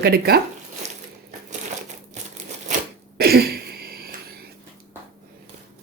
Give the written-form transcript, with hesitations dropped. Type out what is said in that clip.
എടുക്കാം.